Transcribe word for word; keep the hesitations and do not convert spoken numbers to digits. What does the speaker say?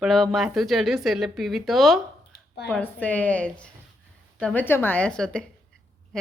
પણ હવે માથું ચડ્યું છે એટલે પીવી તો પડશે જ. તમે ચમ આયા છો તે?